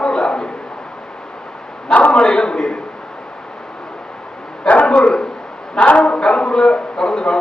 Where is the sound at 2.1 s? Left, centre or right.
Left.